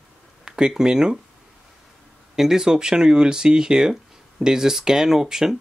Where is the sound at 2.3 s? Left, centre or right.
Centre.